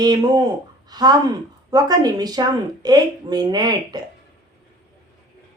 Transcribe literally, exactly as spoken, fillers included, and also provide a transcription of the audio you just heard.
మేము, హమ్. ఒక నిమిషం, ఏక్ మినిట్.